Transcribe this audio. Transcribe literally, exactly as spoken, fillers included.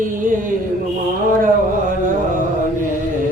એમ મારા વાલાને.